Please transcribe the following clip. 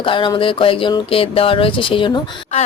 কারণ আমাদের কয়েকজনকে দেওয়া রয়েছে সেই জন্য। আর